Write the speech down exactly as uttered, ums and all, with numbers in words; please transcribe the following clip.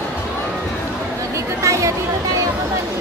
Dito tayo, dito tayo. Come on.